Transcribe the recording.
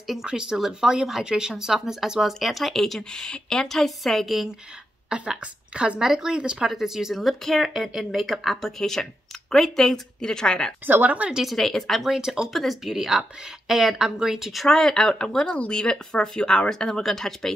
Increase the lip volume, hydration, softness, as well as anti-aging, anti-sagging effects. Cosmetically, this product is used in lip care and in makeup application. Great things, need to try it out. So what I'm going to do today is I'm going to open this beauty up and I'm going to try it out. I'm going to leave it for a few hours and then we're going to touch base.